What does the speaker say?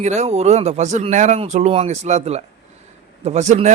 ஒரு அந்த ஃபஜ்ர் நேரம்னு சொல்லுவாங்க இஸ்லாத்தில். இந்த ஃபஜ்ர் நேரம்.